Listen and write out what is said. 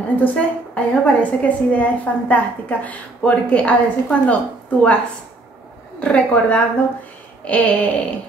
Entonces, a mí me parece que esa idea es fantástica porque a veces cuando tú vas recordando